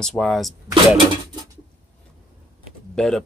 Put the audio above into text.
Wise, better. Better.